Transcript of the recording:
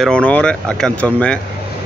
Onore accanto a me.